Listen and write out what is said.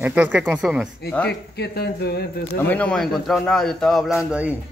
Entonces, ¿qué consumes? ¿Y qué está en tu A mí no me han encontrado nada, yo estaba hablando ahí.